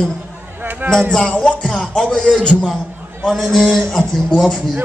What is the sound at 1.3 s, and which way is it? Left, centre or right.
Music, centre.